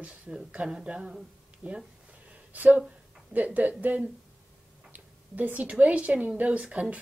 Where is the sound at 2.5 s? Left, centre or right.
Right.